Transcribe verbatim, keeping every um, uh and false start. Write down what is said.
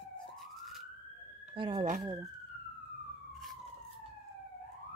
Para abajo va.